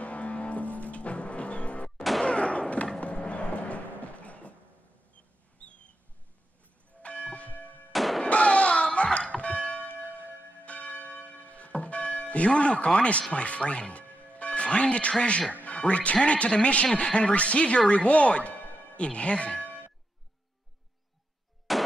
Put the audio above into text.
You look honest, my friend. Find the treasure, return it to the mission, and receive your reward in heaven.